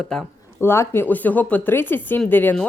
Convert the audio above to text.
Лакмі усього по 37,90.